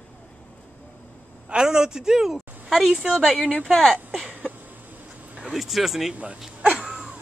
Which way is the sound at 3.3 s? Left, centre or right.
Left.